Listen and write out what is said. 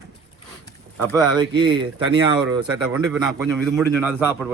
அப்போ அவைக்கு தனியாக ஒரு செட்டப் பண்ணி இப்போ நான் கொஞ்சம் இது முடிஞ்சோன்னா அது சாப்பாடு.